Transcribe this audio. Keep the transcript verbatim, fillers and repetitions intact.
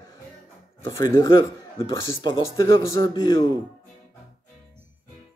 T'as fait une erreur. Ne persiste pas dans cette erreur, Zabi. Oh.